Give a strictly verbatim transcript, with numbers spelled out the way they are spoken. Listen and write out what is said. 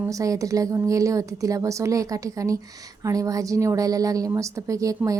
सह्याद्रीला घेऊन गेले होते. तिला बसवलं एका ठिकाणी आणि भाजी निवडायला लागले. मस्तपैकी एक मै.